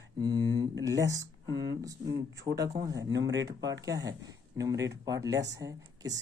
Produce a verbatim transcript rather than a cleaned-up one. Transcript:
Less छोटा कौन है? न्यूमरेटर पार्ट क्या है? Numerator part less है किससे?